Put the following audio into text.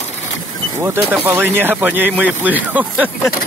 Вот эта полыня, по ней мы и плывем.